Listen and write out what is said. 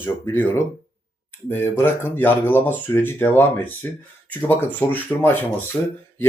Yok biliyorum. Bırakın yargılama süreci devam etsin. Çünkü bakın soruşturma aşaması.